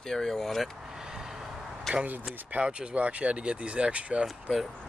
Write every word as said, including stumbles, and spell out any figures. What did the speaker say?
Stereo on it. Comes with these pouches. Well, actually I had to get these extra, but